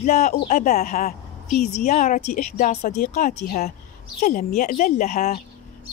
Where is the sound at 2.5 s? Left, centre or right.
Left.